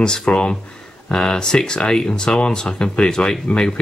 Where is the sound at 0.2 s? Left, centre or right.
Centre.